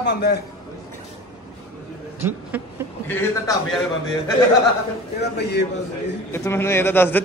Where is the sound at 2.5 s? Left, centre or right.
Centre.